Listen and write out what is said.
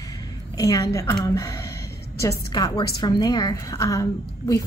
And just got worse from there. We